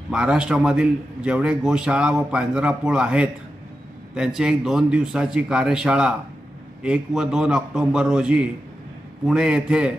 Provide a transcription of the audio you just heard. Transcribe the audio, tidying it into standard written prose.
महाराष्ट्रामधील जेवढे गोशाळा व पांजरापोळ आहेत त्यांची एक 2 दिवसाची कार्यशाळा 1 व 2 ऑक्टोबर रोजी पुणे येथे.